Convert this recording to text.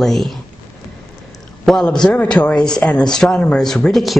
While observatories and astronomers ridicule